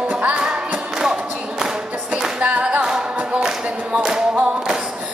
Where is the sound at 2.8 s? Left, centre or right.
Centre.